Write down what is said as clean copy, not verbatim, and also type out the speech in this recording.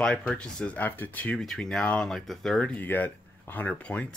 Buy purchases after 2 between now and like the 3rd, you get 100 points.